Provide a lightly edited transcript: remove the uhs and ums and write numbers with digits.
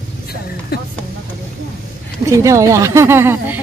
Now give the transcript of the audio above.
Thì thôi à.